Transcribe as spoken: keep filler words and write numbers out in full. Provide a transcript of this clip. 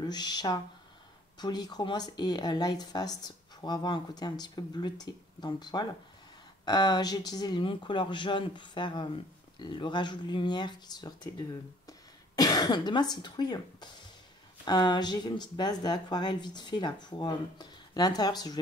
Le chat Polychromos et euh, Light Fast pour avoir un côté un petit peu bleuté dans le poil. Euh, j'ai utilisé les non-colores jaunes pour faire euh, le rajout de lumière qui sortait de, de ma citrouille. Euh, j'ai fait une petite base d'aquarelle vite fait là pour euh, l'intérieur parce que je voulais